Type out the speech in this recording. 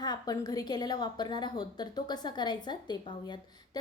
हा आपण घरी केलेला वापरणार आहोत, तर तो कसा करायचा ते पाहूयात.